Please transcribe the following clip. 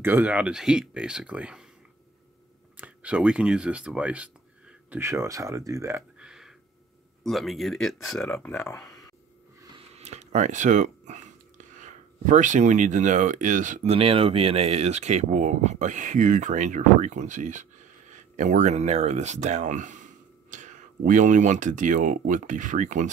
Goes out as heat, basically. So we can use this device to show us how to do that. Let me get it set up now. All right, so first thing we need to know is the NanoVNA is capable of a huge range of frequencies, and we're going to narrow this down. We only want to deal with the frequency.